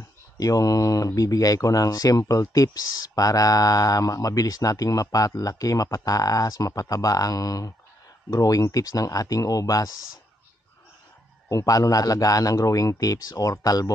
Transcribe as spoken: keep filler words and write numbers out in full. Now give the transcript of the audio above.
Yung bibigay ko ng simple tips para mabilis nating mapalaki, mapataas, mapataba ang growing tips ng ating ubas. Kung paano naalagaan ang growing tips or talbos.